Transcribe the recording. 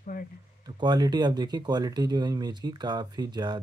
तो क्वालिटी आप देखिए, क्वालिटी जो है इमेज की काफ़ी ज़्यादा।